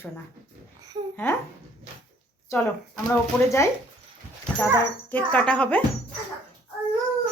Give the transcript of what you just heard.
না। হ্যাঁ, চলো আমরা ওপরে যাই, দাদার কেক কাটা হবে।